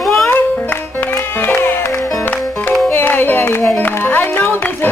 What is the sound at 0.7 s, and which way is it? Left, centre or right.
Music, left.